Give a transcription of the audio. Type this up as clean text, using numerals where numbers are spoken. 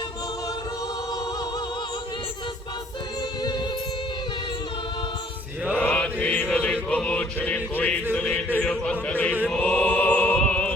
Богородице, спаси нас. Святий великомученику і цілителю Пантелеймоне.